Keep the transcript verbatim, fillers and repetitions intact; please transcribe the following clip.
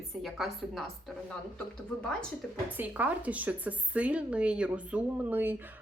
Якась одна сторона. Ну, тобто ви бачите по цій карті, що це сильний, розумний.